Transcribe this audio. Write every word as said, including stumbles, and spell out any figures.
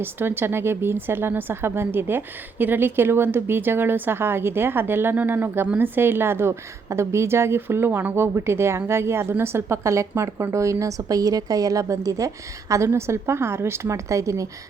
ಎಷ್ಟೊಂದು ಚೆನ್ನಾಗಿ ಬೀನ್ಸ್ ಎಲ್ಲನೂ ಸಹ ಬಂದಿದೆ. ಇದರಲ್ಲಿ ಕೆಲವೊಂದು ಬೀಜಗಳು ಸಹ ಆಗಿದೆ. ಅದೆಲ್ಲನೂ ನಾನು ಗಮನಿಸೇ ಇಲ್ಲ. ಅದು ಅದು ಬೀಜ ಆಗಿ ಫುಲ್ಲು ಒಣಗೋಗ್ಬಿಟ್ಟಿದೆ. ಹಂಗಾಗಿ ಅದನ್ನು ಸ್ವಲ್ಪ ಕಲೆಕ್ಟ್ ಮಾಡಿಕೊಂಡು ಇನ್ನೂ ಸ್ವಲ್ಪ ಹೀರೆಕಾಯಿ ಎಲ್ಲ ಬಂದಿದೆ, ಅದನ್ನು ಸ್ವಲ್ಪ ಹಾರ್ವೆಸ್ಟ್ ಮಾಡ್ತಾಯಿದ್ದೀನಿ.